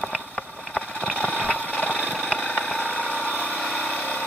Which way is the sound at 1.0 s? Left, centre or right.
Left.